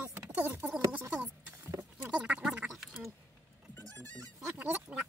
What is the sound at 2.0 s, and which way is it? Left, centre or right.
Duck, centre.